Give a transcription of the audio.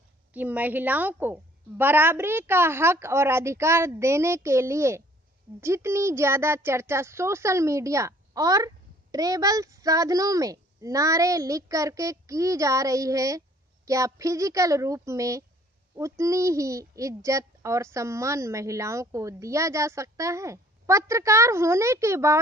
कि महिलाओं को बराबरी का हक और अधिकार देने के लिए जितनी ज़्यादा चर्चा सोशल मीडिया और ट्रेबल साधनों में नारे लिख करके की जा रही है, क्या फिजिकल रूप में उतनी ही इज्जत और सम्मान महिलाओं को दिया जा सकता है? पत्रकार होने के।